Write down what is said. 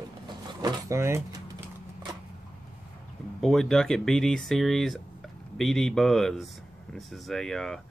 First thing, Boyd Duckett BD Series BD Buzz. This is a